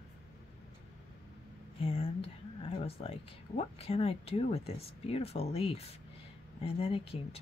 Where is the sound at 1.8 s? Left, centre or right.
Left.